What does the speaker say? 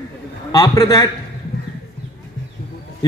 After that,